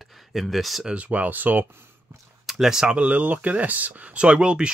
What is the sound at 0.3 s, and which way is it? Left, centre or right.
Speech, centre.